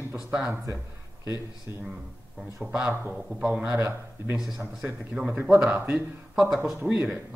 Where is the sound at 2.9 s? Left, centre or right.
Right.